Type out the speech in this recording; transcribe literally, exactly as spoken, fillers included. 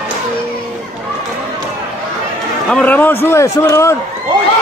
Vamos, Ramón, sube, sube, Ramón.